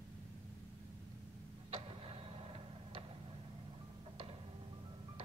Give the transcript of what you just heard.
(no speech)